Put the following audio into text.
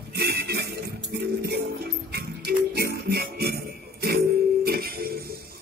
(no speech)